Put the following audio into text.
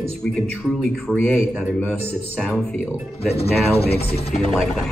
We can truly create that immersive sound feel that now makes it feel like the